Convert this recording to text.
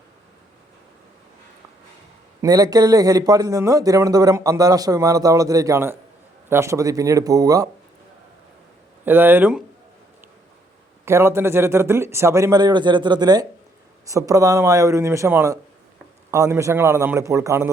നിലയ്ക്കലിലെ ഹെലിപ്പാഡിൽ നിന്ന് തിരുവനന്തപുരം അന്താരാഷ്ട്ര വിമാനത്താവളത്തിലേക്കാണ് രാഷ്ട്രപതി പിന്നീട് പോവുക. ഏതായാലും കേരളത്തിൻ്റെ ചരിത്രത്തിൽ, ശബരിമലയുടെ ചരിത്രത്തിലെ സുപ്രധാനമായ ഒരു നിമിഷമാണ്, ആ നിമിഷങ്ങളാണ് നമ്മളിപ്പോൾ കാണുന്നത്.